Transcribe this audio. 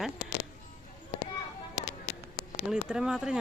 നിങ്ങൾ ഇത്രമാത്രം.